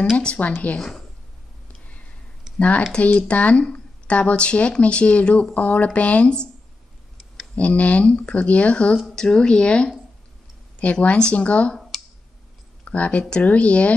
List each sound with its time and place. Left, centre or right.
0.4 s speech: left
0.7 s a woman's voice: centre
1.7 s a sound: left
2.6 s speech: left
7.5 s speech: left
8.9 s speech: centre
12.8 s speech: left